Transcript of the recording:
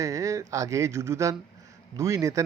আগে যুযুধান দুই নেতা।